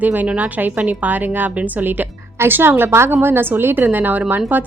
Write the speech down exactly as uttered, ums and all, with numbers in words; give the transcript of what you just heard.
வேணும்னா ட்ரை பண்ணி பாருங்க அப்படின்னு சொல்லிட்டு. ஆக்சுவலாக அவங்கள பார்க்கும்போது நான் சொல்லிட்டு இருந்தேன், நான் ஒரு மண் பாத்திரம்.